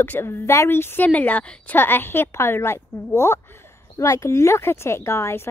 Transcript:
Looks very similar to a hippo. Like what? Like, look at it, guys.